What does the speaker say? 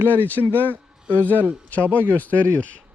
için de özel çaba gösteriyor.